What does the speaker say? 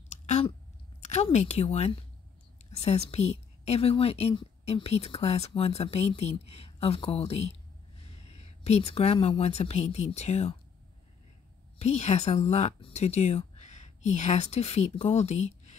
I'll make you one, says Pete. Everyone in Pete's class wants a painting of Goldie. Pete's grandma wants a painting too. Pete has a lot to do. He has to feed Goldie.